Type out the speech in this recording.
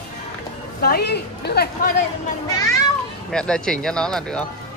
Đấy, đưa đây, coi đây. Mẹ để chỉnh cho nó là được.